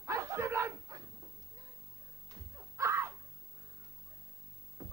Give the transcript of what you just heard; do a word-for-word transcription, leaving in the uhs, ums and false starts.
Halt, stehen bleiben!